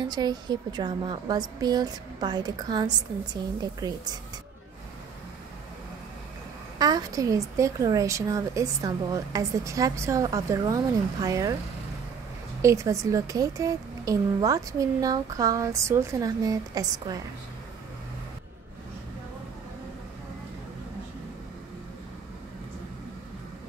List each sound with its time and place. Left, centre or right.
0.1 s a woman's voice: centre
6.8 s a woman's voice: centre
12.6 s a woman's voice: centre